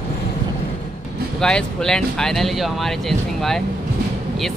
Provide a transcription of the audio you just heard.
तो guys full and finally जो हमारे चैन सिंह भाई इस।